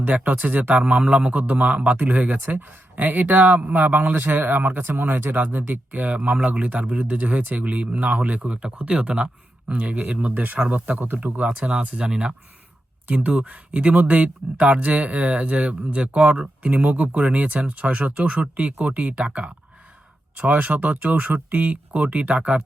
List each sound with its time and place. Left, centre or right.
0.1 s speech: right